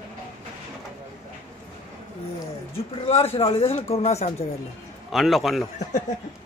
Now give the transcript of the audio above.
ज्युपिटरला आरशे लावले जसं करून असं आमच्या गाडीला. Unlock, unlock.